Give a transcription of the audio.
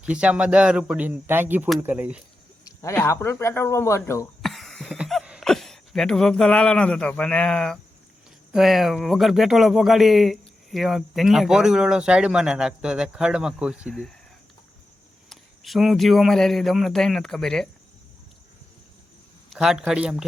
ખિસ્સામાં 10 રૂપિયા ટાંકી ફૂલ કરાવી. અરે, આપણો પેટ્રોલ પંપ હતો. પેટ્રોલ પંપ તો લાલાનો જ હતો, પણ તો એ વગર પેટ્રોલ પોગાડી એ ધન્ય. આ ફોર વ્હીલર સાઈડમાં ના રાખતો હતો, ખડમાં ખોસી દે. શું થયું અમારે હારે, અમને તઈ નથી ખબર હે. ખાટ ખડી આમ.